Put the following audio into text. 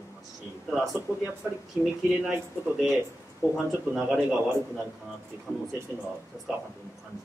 いますし、ただあそこでやっぱり決めきれないことで、後半ちょっと流れが悪くなるかなっていう可能性っていうのは、達川監督も感じ